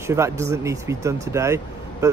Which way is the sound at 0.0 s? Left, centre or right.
Centre.